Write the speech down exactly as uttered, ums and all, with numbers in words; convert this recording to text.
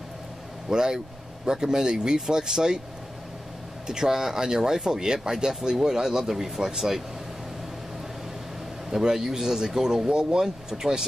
Would I recommend a reflex sight to try on your rifle? Yep, I definitely would. I love the reflex sight. Now, would I use this as a go-to-war one for twenty-six?